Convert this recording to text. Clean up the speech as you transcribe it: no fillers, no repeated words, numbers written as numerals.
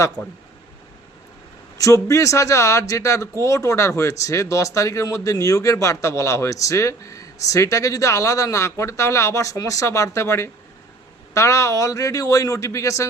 করে। 24,000 যেটার court order হয়েছে, 10 তারিখের মধ্যে নিয়োগের বার্তা বলা হয়েছে, সেটাকে যদি আলাদা না করে তাহলে আবার সমস্যা বাড়তে পারে। তারা অলরেডি ওই নোটিফিকেশান।